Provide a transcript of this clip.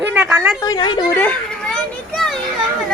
ในการเล่นตุ้ยให้ดูดิ